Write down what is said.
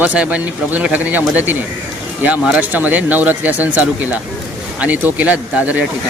बाबासाहेबांनी प्रबोधनकार ठाकरेंच्या मदतीने या महाराष्ट्रामध्ये नवरात्री हा सण चालू केला आणि तो केला दादर या ठिकाणी.